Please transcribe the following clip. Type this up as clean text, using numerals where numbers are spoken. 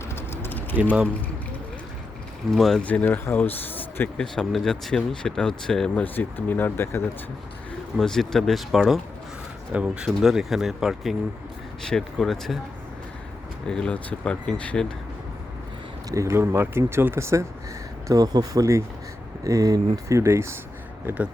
ইমাম মুয়াজ্জিনের হাউস থেকে সামনে যাচ্ছি আমি, সেটা হচ্ছে মসজিদ মিনার দেখা যাচ্ছে। মসজিদটা বেশ বড় এবং সুন্দর। এখানে পার্কিং শেড করেছে, এগুলো হচ্ছে পার্কিং শেড, এগুলোর মার্কিং চলতেছে। তো hopefully in few days এটা।